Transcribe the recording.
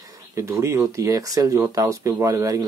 जो धुरी होती है, एक्सेल जो होता है, उस पर बॉल बेयरिंग।